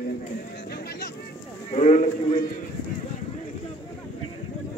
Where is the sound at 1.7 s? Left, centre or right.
Left.